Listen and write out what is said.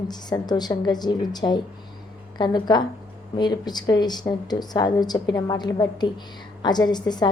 సంతోషంగా జీవించాయి. కనుక మీరు పిచ్చుక చేసినట్టు సాధువు చెప్పిన మాటలు బట్టి ఆచరిస్తే.